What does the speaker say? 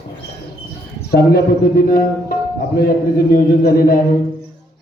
चांगल्या पद्धतीनं आपल्या यात्रेचं नियोजन झालेलं आहे.